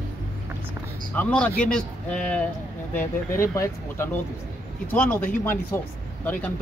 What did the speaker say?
I'm not against the labor export and all those. It's one of the human resource that we can.